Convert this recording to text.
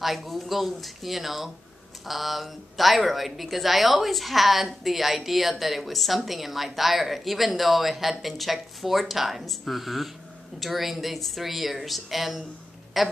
I Googled, thyroid, because I always had the idea that it was something in my thyroid, even though it had been checked 4 times during these 3 years. And